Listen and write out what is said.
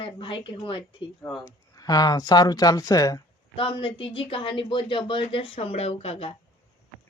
ભાઈ કે હું આજથી. હા, સારું, ચાલશે. તો અમને ત્રીજી કહાની બહુ જબરજસ્ત સંભળાવું કાકા.